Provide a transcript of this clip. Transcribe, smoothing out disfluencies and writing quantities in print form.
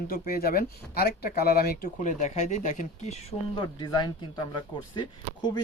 কিন্তু পেয়ে যাবেন। আরেকটা কালার আমি একটু খুলে দেখাই দিই। দেখেন কি সুন্দর ডিজাইন কিন্তু আমরা করছি, খুবই।